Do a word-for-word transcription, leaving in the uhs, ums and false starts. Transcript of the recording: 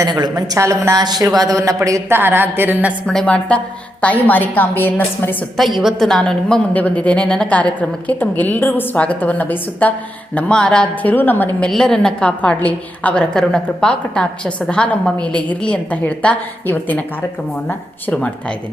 ವಂದನೆಗಳು. ಮಂಚಾಲಮ್ಮನ ಆಶೀರ್ವಾದವನ್ನು ಪಡೆಯುತ್ತಾ, ಆರಾಧ್ಯರನ್ನು ಸ್ಮರಣೆ ಮಾಡ್ತಾ, ತಾಯಿ ಮಾರಿಕಾಂಬೆಯನ್ನು ಸ್ಮರಿಸುತ್ತಾ ಇವತ್ತು ನಾನು ನಿಮ್ಮ ಮುಂದೆ ಬಂದಿದ್ದೇನೆ. ನನ್ನ ಕಾರ್ಯಕ್ರಮಕ್ಕೆ ತಮಗೆಲ್ಲರಿಗೂ ಸ್ವಾಗತವನ್ನು ಬಯಸುತ್ತಾ, ನಮ್ಮ ಆರಾಧ್ಯರು ನಮ್ಮ ನಿಮ್ಮೆಲ್ಲರನ್ನ ಕಾಪಾಡಲಿ, ಅವರ ಕರುಣ ಕೃಪಾ ಕಟಾಕ್ಷ ಸದಾ ನಮ್ಮ ಮೇಲೆ ಇರಲಿ ಅಂತ ಹೇಳ್ತಾ ಇವತ್ತಿನ ಕಾರ್ಯಕ್ರಮವನ್ನು ಶುರು ಮಾಡ್ತಾ ಇದ್ದೀನಿ.